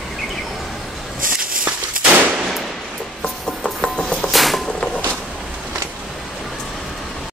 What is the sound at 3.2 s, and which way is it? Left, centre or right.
Music, centre.